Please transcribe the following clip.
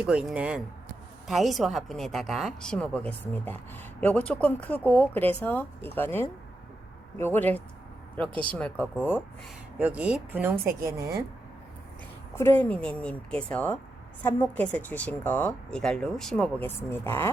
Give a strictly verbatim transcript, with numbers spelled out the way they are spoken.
있는 다이소 화분에다가 심어 보겠습니다. 요거 조금 크고 그래서 이거는 요거를 이렇게 심을 거고, 여기 분홍색에는 구름이네님께서 삽목해서 주신 거 이걸로 심어 보겠습니다.